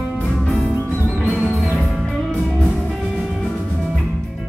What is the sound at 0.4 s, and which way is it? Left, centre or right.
Music, centre.